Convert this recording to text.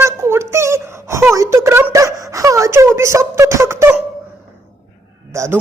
করতি হয়তো গ্রামটা আজও অভিশপ্ত থাকতো। দাদু।